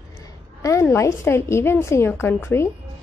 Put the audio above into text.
and lifestyle events in your country.